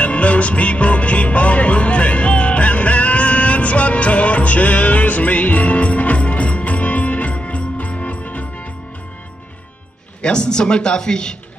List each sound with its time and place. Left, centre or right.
0.0 s music: left
10.2 s speech: centre